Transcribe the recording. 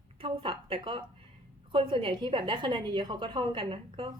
ท่องศัพท์ แต่ก็ คนส่วนใหญ่ที่แบบได้คะแนนเยอะๆเขาก็ท่องกันนะก็